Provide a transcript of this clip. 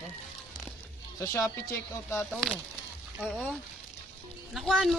Sa Shopee checkout ata no. Oo. Nakuhaan mo.